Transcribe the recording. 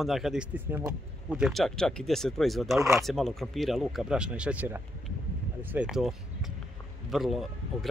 Onda kad ih stisnemo, bude čak i 10 proizvoda, ubace malo krompira, luka, brašna i šećera. Ali sve je to vrlo.